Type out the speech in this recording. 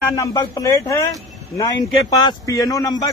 ना number plate है, ना इनके पास पीएनओ नंबर।